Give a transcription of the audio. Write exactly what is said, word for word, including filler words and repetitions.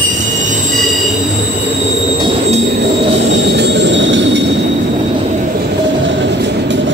(no speech)